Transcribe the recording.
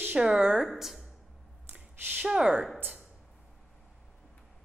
Shirt, shirt.